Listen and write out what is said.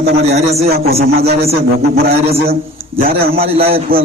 તમારી હારે છે, આખો સમાજ હારે છે, ગોકુળપુરા હારે છે. જ્યારે અમારી લાયક.